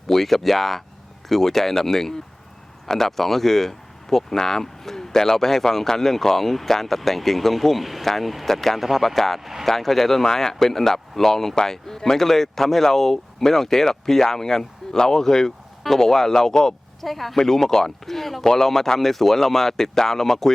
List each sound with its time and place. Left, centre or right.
0.1 s speech: centre
9.4 s speech: centre
9.6 s speech: centre
17.0 s speech: centre
17.3 s speech: centre